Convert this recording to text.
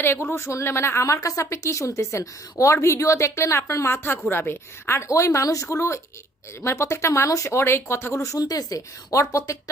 এগুলো শুনলে মানে আমার কাছে আপনি কি শুনতেছেন? ওর ভিডিও দেখলে না আপনার মাথা ঘুরাবে। আর ওই মানুষগুলো মানে প্রত্যেকটা মানুষ ওর এই কথাগুলো শুনতেছে, ওর প্রত্যেকটা।